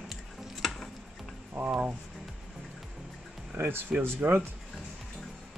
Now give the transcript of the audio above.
Wow, it feels good.